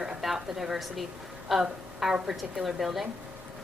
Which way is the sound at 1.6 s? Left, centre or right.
Centre.